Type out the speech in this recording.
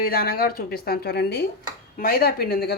విధానంగా చూపిస్తాను చూడండి. మైదా పిండి ఉంది కదా.